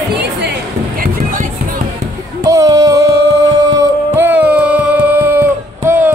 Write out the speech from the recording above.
Season. Get your life going. Oh, oh, oh.